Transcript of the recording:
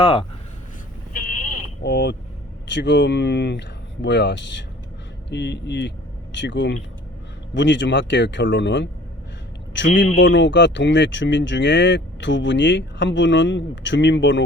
네. 지금 뭐야, 지금 문의 좀 할게요. 결론은 주민번호가 동네 주민 중에 두 분이, 한 분은 주민번호.